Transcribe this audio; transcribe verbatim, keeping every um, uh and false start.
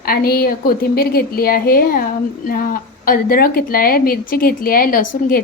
आणि कोथिंबीर घेतली आहे, अद्रक घेतला आहे, मिरची घेतली आहे, लसूण घेत.